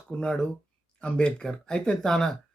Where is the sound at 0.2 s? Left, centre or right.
Centre.